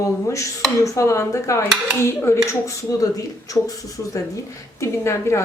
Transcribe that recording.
Olmuş. Suyu falan da gayet iyi. Öyle çok sulu da değil, çok susuz da değil. Dibinden biraz